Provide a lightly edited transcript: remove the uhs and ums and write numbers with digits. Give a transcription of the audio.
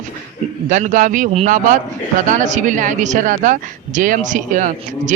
ಗನ್ಗಾವಿ, ಹುಮ್ನಾಬಾದ್, ಪ್ರಧಾನ ಸಿವಿಲ್ ನ್ಯಾಯಾಧೀಶರಾದ ಜೆಎಂಸಿ.